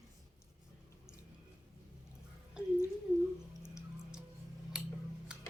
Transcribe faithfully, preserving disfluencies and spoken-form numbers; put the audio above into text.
อืม